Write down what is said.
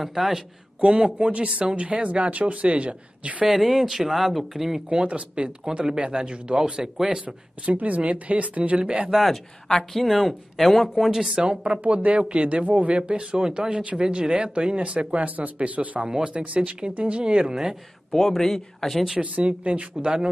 Vantagem como uma condição de resgate, ou seja, diferente lá do crime contra a liberdade individual, o sequestro, eu simplesmente restringe a liberdade. Aqui não, é uma condição para poder o quê? Devolver a pessoa. Então a gente vê direto aí, né, sequestro das pessoas famosas, tem que ser de quem tem dinheiro, né? Pobre aí, a gente sim tem dificuldade, não.